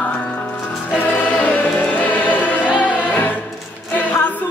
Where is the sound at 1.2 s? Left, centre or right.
Left.